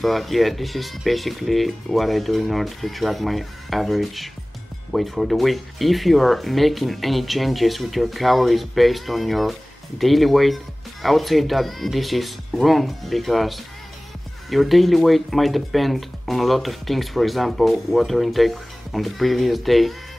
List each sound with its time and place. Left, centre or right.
0.0 s speech: centre